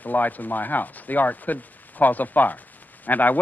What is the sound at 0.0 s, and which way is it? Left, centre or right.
Speech, left.